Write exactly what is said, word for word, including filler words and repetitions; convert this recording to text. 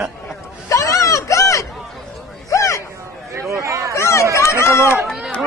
Go, go, good! Good! Take a look. Good, go, Take a look.